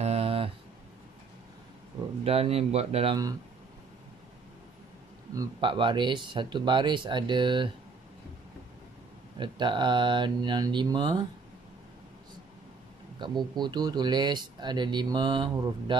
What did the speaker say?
Huruf dal ni buat dalam 4 baris. Satu baris ada letak yang 5. Kat buku tu tulis ada 5 huruf dal.